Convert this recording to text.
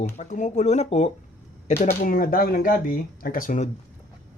Pag kumukulo na po, ito na po mga dahon ng gabi ang kasunod.